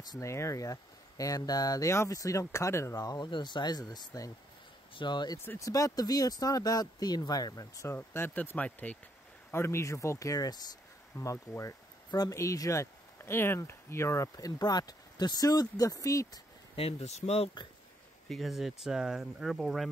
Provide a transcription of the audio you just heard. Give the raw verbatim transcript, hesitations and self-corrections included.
In the area, and uh, they obviously don't cut it at all. Look at the size of this thing. So it's it's about the view. It's not about the environment. So that that's my take. Artemisia vulgaris mugwort from Asia and Europe, and brought to soothe the feet and to smoke because it's uh, an herbal remedy.